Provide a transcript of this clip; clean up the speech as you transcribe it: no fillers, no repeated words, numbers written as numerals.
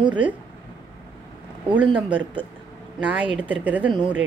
100 உளுந்தம்பருப்பு நான் எடுத்திருக்கிறது 100.